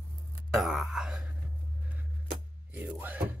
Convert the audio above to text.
Ah. Ew.